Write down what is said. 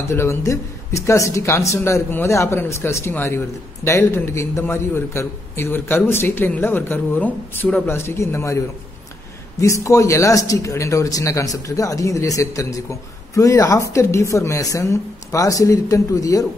அதில் வந்து விஸ்காசிட்டி கான்ஸ்டண்டாக இருக்கும் போது ஆப்பரண்ட் விஸ்காசிட்டி மாறி வருது. டைலட்டன்ட்டுக்கு இந்த மாதிரி ஒரு கர்வ், இது ஒரு கர்வு ஸ்ட்ரெயிட் லைனில் ஒரு கர்வு வரும். சூடோ பிளாஸ்டிக் இந்த மாதிரி வரும். விஸ்கோ எலாஸ்டிக் அப்படின்ற ஒரு சின்ன கான்செப்ட் இருக்கு, அதையும் இதுலேயே சேர்த்து தெரிஞ்சுக்கும். Fluid after deformation partially return to their